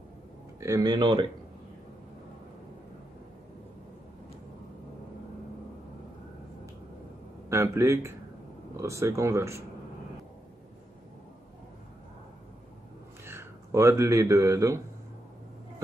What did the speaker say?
Est minorée. Implique aussi converge. وهاد les deux هادو.